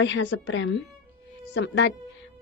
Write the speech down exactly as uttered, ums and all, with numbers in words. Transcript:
យហាសិបប្រាំ សម្ដេច។